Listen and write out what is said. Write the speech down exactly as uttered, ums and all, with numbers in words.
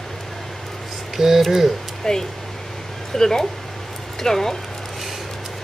スケール。はい。黒の黒の。